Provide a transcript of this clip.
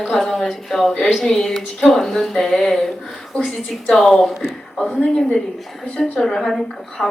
과정을 직접 열심히 지켜봤는데 혹시 직접 선생님들이 패션쇼를 하니까.